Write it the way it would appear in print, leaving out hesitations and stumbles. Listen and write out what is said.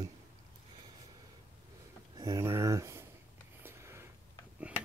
Hammer.